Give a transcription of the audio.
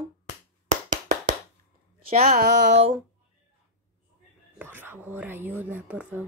Chao. Por favor, ayuda, por favor.